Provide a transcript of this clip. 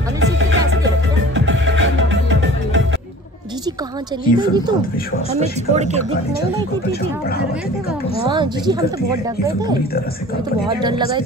हमने सूट के पैसे दे रखे हैं। जीजी कहाँ चली गई थी तुम? हमें छोड़ के दिख नहीं रही थी जीजी। हाँ जीजी, हम तो बहुत डर गए थे, हमें तो बहुत डर लगा।